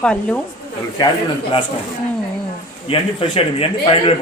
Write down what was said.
పళ్ళు. శారీ చూడండి, క్లాస్ ఉంటుంది. ఇవన్నీ ఫ్రెష్ ఐటమ్, ఇవన్నీ 500.